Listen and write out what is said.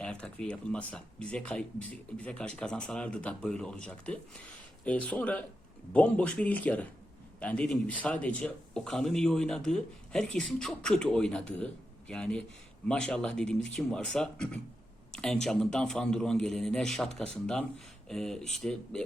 Eğer takviye yapılmazsa bize karşı kazansalardı da böyle olacaktı. Sonra bomboş bir ilk yarı. Yani dediğim gibi sadece Okan'ın iyi oynadığı, herkesin çok kötü oynadığı, yani maşallah dediğimiz kim varsa Ençam'ından Van Drongelen'ine, Şatkası'ndan işte.